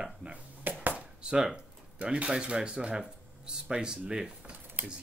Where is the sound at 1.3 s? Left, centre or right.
Centre.